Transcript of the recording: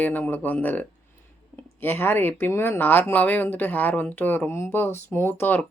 நம்மளுக்கு வந்து என் ஹேர் எப்பயுமே நார்மலாகவே வந்துட்டு ஹேர் வந்துட்டு ரொம்ப ஸ்மூத்தாக இருக்கும்.